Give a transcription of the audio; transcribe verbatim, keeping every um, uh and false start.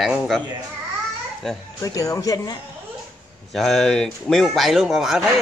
Không cậu? Có trừ ông sinh á. Trời, miêu một bài luôn mà mở thấy.